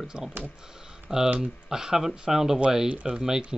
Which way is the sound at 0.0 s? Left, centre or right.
Centre.